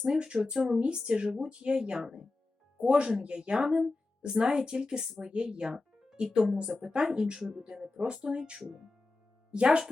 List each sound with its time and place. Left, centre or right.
0.0 s a woman's voice: centre
7.3 s a woman's voice: centre